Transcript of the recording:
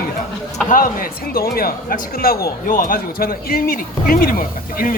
다음에 생도 오면 낚시 끝나고 요 와가지고 저는 1mm, 1mm 먹을 것 같아요. 1mm.